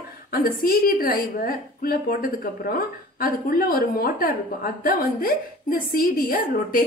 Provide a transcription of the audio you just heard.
அந்த சிடி டிரைவைக்குள்ள போட்டதுக்கு அப்புறம் அதுக்குள்ள ஒரு மோட்டார் இருக்கும். அதுதான் வந்து இந்த சிடியை ரொட்டேட்.